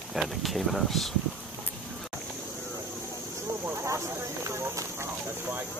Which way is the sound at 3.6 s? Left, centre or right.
Right.